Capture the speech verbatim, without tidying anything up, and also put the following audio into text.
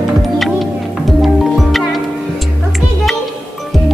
Begini nggak bisa. Oke guys.